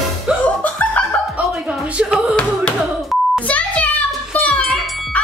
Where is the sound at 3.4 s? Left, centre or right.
Left.